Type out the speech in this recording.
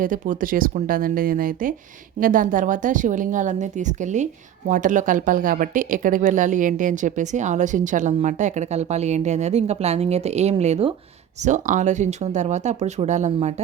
అయితే పూర్తి చేసుకుంటానండి నేనైతే. ఇంకా దాని తర్వాత శివలింగాలన్నీ తీసుకెళ్ళి వాటర్లో కలపాలి కాబట్టి ఎక్కడికి వెళ్ళాలి ఏంటి అని చెప్పేసి ఆలోచించాలన్నమాట. ఎక్కడ కలపాలి ఏంటి అనేది ఇంకా ప్లానింగ్ అయితే ఏం లేదు. సో ఆలోచించుకున్న తర్వాత అప్పుడు చూడాలన్నమాట.